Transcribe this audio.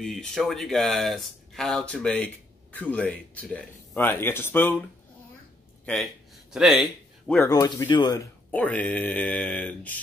Be showing you guys how to make Kool-Aid today. All right, you got your spoon? Yeah. Okay. Today, we are going to be doing orange.